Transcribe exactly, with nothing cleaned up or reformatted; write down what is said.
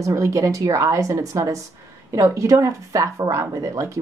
Doesn't really get into your eyes, and it's not as, you know, you don't have to faff around with it like you